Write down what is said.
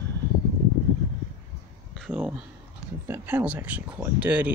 Cool. That panel's actually quite dirty.